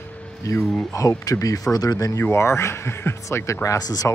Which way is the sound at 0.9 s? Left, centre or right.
Left.